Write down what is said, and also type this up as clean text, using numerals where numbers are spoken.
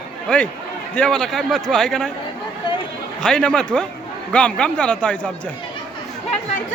होय, देवाला काय महत्व आहे का नाही? आहे ना महत्व. गाम गाम झाला ताईचा आमच्या.